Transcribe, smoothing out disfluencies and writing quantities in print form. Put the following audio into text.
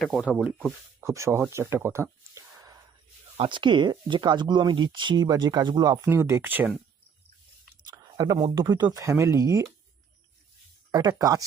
একটা কথা বলি, খুব খুব সহজ একটা কথা। আজকে যে কাজগুলো আমি দিচ্ছি বা যে কাজগুলো আপনিও দেখছেন, একটা মধ্যবিত্ত ফ্যামিলি একটা কাজ।